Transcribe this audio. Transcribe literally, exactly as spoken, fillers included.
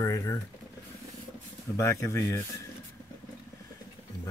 The back of it.